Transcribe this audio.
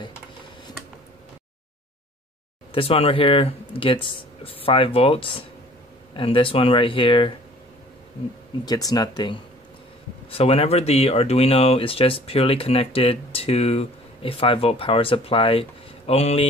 This one right here gets 5 volts, and this one right here gets nothing. So whenever the Arduino is just purely connected to a 5 volt power supply, only